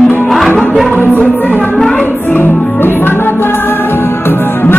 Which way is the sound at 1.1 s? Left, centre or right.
Left.